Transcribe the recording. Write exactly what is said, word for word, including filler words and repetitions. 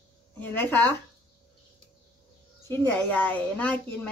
เห็นไหมคะ ชิ้นใหญ่ๆ น่ากินไหม